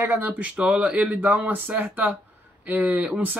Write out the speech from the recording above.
Na pistola, ele dá um certo